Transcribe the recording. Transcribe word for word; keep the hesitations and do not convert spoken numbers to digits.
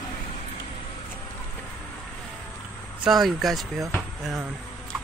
So how you guys feel? Um.